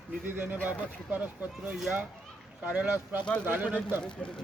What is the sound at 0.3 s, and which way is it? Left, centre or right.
Speech, right.